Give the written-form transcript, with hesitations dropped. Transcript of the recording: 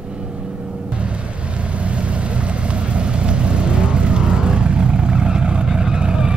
(no speech)